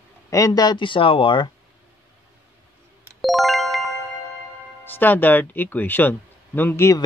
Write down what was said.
And that is our standard equation nung given.